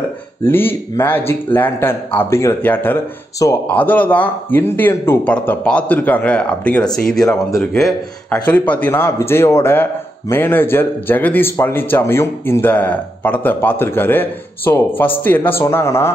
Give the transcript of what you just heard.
லீ magic lantern அப்படிங்கிற theatre. So அதில் தான் இந்தியன் 2 படத்தை பார்த்துருக்காங்க அப்படிங்கிற செய்தியெல்லாம் வந்திருக்கு. ஆக்சுவலி பார்த்தீங்கன்னா விஜயோட மேனேஜர் ஜெகதீஷ் பழனிசாமியும் இந்த படத்தை பார்த்துருக்காரு. ஸோ ஃபஸ்ட்டு என்ன சொன்னாங்கன்னா,